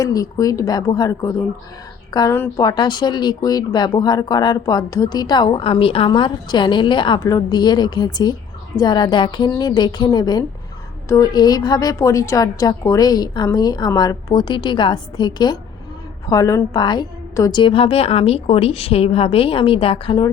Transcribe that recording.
Liquid ব্যবহার করুন, কারণ পটাশের লিকুইড ব্যবহার করার পদ্ধতিটাও আমি আমার চ্যানেলে আপলোড দিয়ে রেখেছি, যারা দেখেননি দেখে নেবেন। তো এইভাবে পরিচর্যা করেই আমি আমার প্রতিটি গাছ থেকে ফলন পাই। তো যেভাবে আমি করি সেইভাবেই আমি দেখানোর।